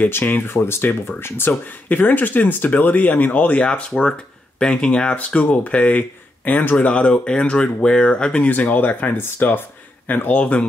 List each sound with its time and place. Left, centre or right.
0.1 s speech: left
3.6 s speech: centre
8.5 s speech: left
10.4 s speech: left